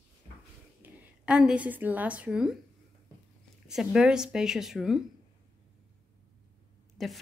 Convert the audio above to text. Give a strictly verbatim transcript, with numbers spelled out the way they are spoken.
And this is the last room. It's a very spacious room. The